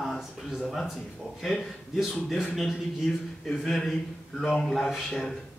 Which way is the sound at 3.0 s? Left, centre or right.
Centre.